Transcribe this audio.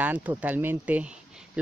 Totalmente.